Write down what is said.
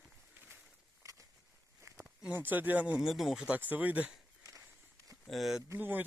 Ну, це я, ну, не думав, що так все вийде. Думаю,